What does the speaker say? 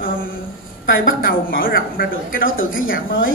Tây bắt đầu mở rộng ra được cái đối tượng khán giả mới.